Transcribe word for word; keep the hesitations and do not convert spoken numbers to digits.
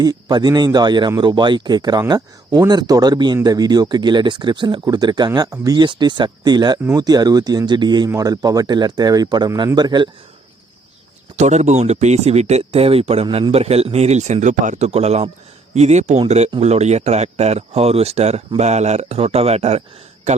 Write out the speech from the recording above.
பதினைந்தாயிரம் ரூபாய் கேட்குறாங்க. ஓனர் தொடர்பு இந்த வீடியோக்கு கீழே டிஸ்கிரிப்ஷனில் கொடுத்துருக்காங்க. விஎஸ்டி சக்தியில் நூற்றி அறுபத்தி அஞ்சு DI model power tiller தேவைப்படும் நண்பர்கள் தொடர்பு கொண்டு பேசிவிட்டு, தேவைப்படும் நண்பர்கள் நேரில் சென்று பார்த்து கொள்ளலாம். இதே போன்று உங்களுடைய tractor, harvester, baler, rotavator.